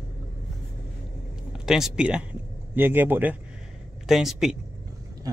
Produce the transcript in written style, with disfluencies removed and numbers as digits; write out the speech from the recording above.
10 speed eh. Dia gearbox dia 10 speed.